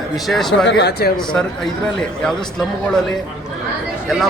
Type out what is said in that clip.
ವಿಶೇಷವಾಗಿ ಸರ್, ಇದರಲ್ಲಿ ಯಾವುದು ಸ್ಲಮ್ಗಳಲ್ಲಿ ಎಲ್ಲ.